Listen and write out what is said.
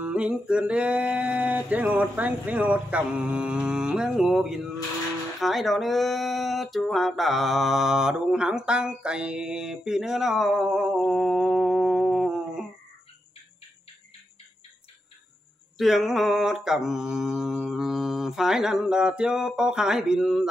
ꞌnhính ꞌcứn đế, tiếng ꞌhọt ꞌpéng tiếng ꞌhọt căm, ꞌmướng Ngô Bình, khái đo ꞌnớ, ꞌchu ꞌhặc đa, đung háng ꞌtáng cay, ꞌpi ꞌnớ ꞌnọ. Tiếng ꞌhọt căm, phái ꞌnặn đa tiếu ꞌpó khái bin